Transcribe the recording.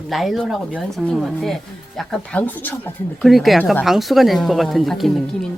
나일론하고 면 섞인 건데 약간 방수천 같은 느낌. 그러니까 약간 방수가 낼 것 같은 느낌이. 느낌인.